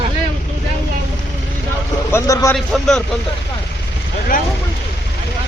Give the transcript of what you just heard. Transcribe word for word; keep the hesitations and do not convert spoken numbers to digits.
પંદર મારી પંદર પંદર.